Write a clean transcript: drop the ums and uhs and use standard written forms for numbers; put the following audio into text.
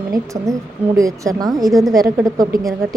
Minutes வந்து மூடி வச்சிடலாம். இது வந்து விறகடுப்பு அப்படிங்கிறங்காட்டி.